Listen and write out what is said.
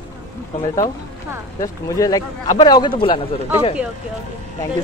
तो मिलता हूँ। हाँ। जस्ट मुझे लाइक अगर आओगे तो बुलाना जरूर, ठीक है? Okay okay okay. Thank you.